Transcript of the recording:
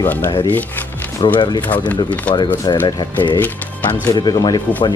भन्दाखेरि probably 1000 rupees परेको छ यसलाई ठ्याक्कै है। 500 रुपियाँको मैले कुपन।